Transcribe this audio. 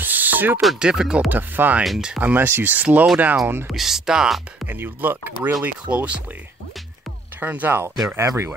Super difficult to find unless you slow down, you stop, and you look really closely. Turns out they're everywhere.